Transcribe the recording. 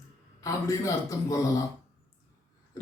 அப்படின்னு அர்த்தம் கொள்ளலாம்.